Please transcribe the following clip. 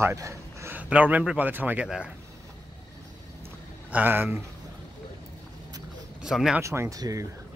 But I'll remember it by the time I get there. So I'm now trying to